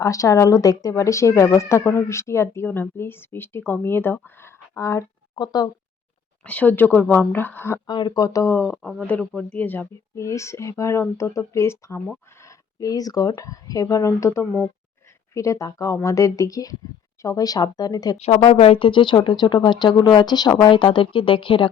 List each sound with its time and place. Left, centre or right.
0.0 s speech: left
2.6 s speech: left
5.3 s speech: left
6.4 s speech: centre
7.9 s speech: left
8.6 s speech: centre
10.2 s speech: left
12.4 s speech: left
18.8 s speech: left
19.1 s speech: left
20.6 s speech: left